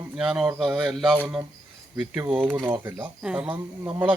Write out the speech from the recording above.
ഞാൻ ഓർത്തത് എല്ലാം ഒന്നും വിറ്റ് പോകുമെന്ന് ഓർത്തില്ല. കാരണം നമ്മളെ.